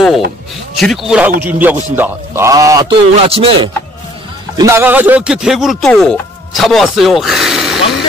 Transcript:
지리국을 하고 준비하고 있습니다. 아, 또 오늘 아침에 나가가 저렇게 대구를 또 잡아왔어요.